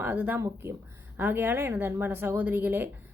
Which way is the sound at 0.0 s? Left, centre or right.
Centre.